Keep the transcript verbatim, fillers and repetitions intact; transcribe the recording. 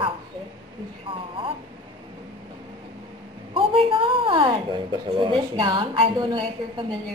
Outfit we have. Oh my God! Galing pa sa So this washing. Gown, I don't know if you're familiar.